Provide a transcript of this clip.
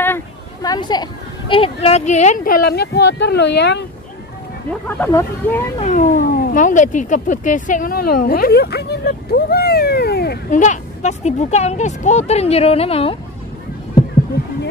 Maaf sih. Lagian dalamnya kotor loh yang. Ya kotor lho piye mau? Mau nggak dikebut gesek ngono lho? Lah yo angin mlebu wae. Enggak, pas dibuka engke kotor jerone mau. Ya piye?